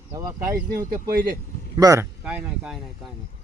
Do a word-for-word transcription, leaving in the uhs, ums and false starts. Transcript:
तेव्हा काहीच नाही होते पहिले. बर. काय नाही, काय नाही, काय नाही.